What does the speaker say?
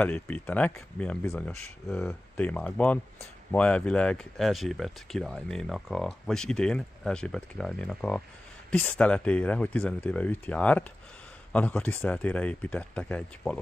Felépítenek, milyen bizonyos témákban. Ma elvileg Erzsébet királynénak vagyis idén Erzsébet királynénak a tiszteletére, hogy 15 éve ő itt járt, annak a tiszteletére építettek egy palotát.